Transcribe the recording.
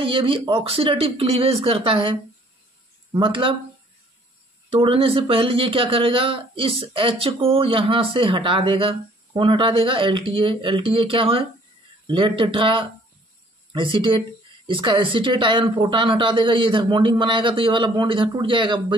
ये भी oxidative cleavage करता है, मतलब तोड़ने से पहले ये क्या करेगा, इस H को यहाँ से हटा देगा। कौन हटा देगा? LTA। LTA क्या है? Lead tetra acetate. इसका acetate ion proton हटा देगा, ये इधर बॉन्डिंग बनाएगा तो ये वाला बॉन्ड इधर टूट जाएगा।